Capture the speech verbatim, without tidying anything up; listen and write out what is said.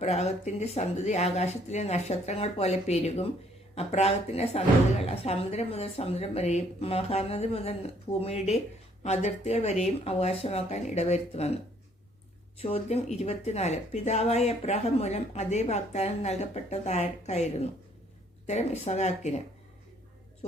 അബ്രാഹത്തിന്റെ സന്തതി ആകാശത്തിലെ നക്ഷത്രങ്ങൾ പോലെ പെരുകും. അബ്രാഹത്തിന്റെ സന്തതികൾ സമുദ്രം മുതൽ സമുദ്രം വരെയും മഹാനദി മുതൽ ഭൂമിയുടെ അതിർത്തികൾ വരെയും അവകാശമാക്കാൻ ഇടവരുത്തുമെന്ന്. ചോദ്യം ഇരുപത്തിനാല്. പിതാവായ അബ്രാഹം മൂലം അതേ വാഗ്ദാനം നൽകപ്പെട്ടതാർക്കായിരുന്നു? ഉത്തരം ഇസഹാക്കിന്.